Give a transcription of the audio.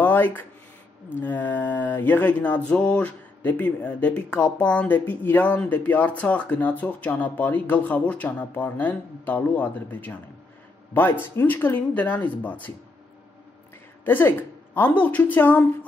Վայք, Եղեգնաձոր, դեպի Կապան, դեպի Իրան, դեպի Արցախ գնացող ճանապարհի գլխավոր ճանապարհն են տալու Ադրբեջանին։ Բայց ինչ կլինի դրանից բացի։ Տեսեք, ամբողջությամբ։